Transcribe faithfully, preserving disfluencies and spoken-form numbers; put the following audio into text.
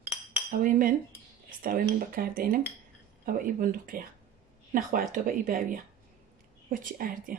ئەوەی من ئێستا ئەوەی من بەکاردێنم ئەوە ئی بندقیە، نەخواتەوە بە ئی باویە وەچی ئاردیە.